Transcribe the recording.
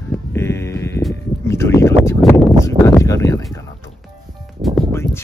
緑色っていうかね、そういう感じがあるんやないかなと。これ一